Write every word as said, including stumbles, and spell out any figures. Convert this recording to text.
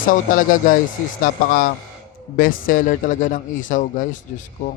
Isaw talaga guys is napaka best seller talaga ng isaw guys. Diyos ko.